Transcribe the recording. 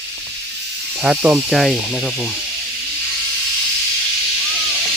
ผาตอมใจนะครับผม